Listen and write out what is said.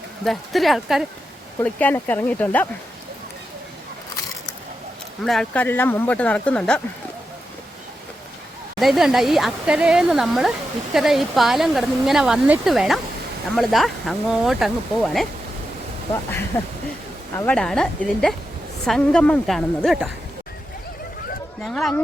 ഇതാ ഒത്തിരി ആൾക്കാർ കുളിക്കാനൊക്കെ ഇറങ്ങിയിട്ടുണ്ട്. നമ്മുടെ ആൾക്കാരെല്ലാം മുമ്പോട്ട് നടക്കുന്നുണ്ട്. ഇത് കണ്ട, ഈ അക്കരേന്ന് നമ്മൾ ഇക്കരെ ഈ പാലം കിടന്ന് ഇങ്ങനെ വന്നിട്ട് വേണം നമ്മളിതാ അങ്ങോട്ടങ്ങ് പോവാണേ. അപ്പോൾ അവിടാണ് ഇതിന്റെ സംഗമം കാണുന്നത് കേട്ടോ. ഞങ്ങൾ.